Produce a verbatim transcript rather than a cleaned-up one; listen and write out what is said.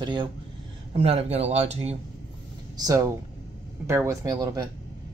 Video. I'm not even gonna lie to you, so bear with me a little bit.